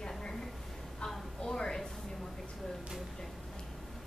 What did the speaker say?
Together, or it's homeomorphic to a real projective plane.